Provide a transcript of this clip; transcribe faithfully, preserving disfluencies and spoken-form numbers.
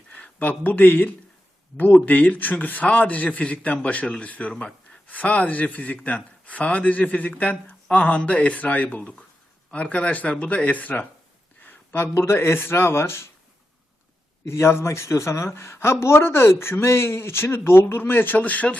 Bak bu değil. Bu değil. Çünkü sadece fizikten başarılı istiyorum bak. Sadece fizikten. Sadece fizikten. Ahanda Esra'yı bulduk. Arkadaşlar bu da Esra. Bak burada Esra var. Yazmak istiyorsan onu. Ha bu arada küme içini doldurmaya çalışırsan